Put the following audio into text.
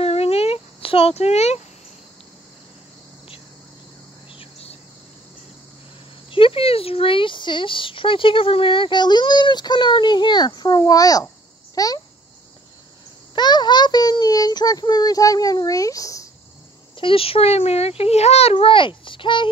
Germany, insulting me. Juppie is racist, trying to take over America. Leland was kind of already here for a while, okay? That happened, and trying to come over and attack me on race to destroy America. He had rights, okay?